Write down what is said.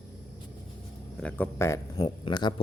แล้วก็ 86 นะครับ